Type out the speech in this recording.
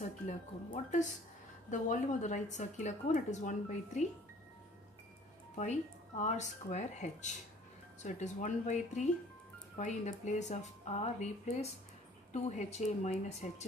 Circular cone. What is the volume of the right circular cone? It is 1 by 3 pi r square h. So it is 1 by 3 pi, in the place of r replace 2ha minus h.